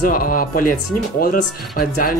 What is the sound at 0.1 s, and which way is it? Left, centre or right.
Speech, left.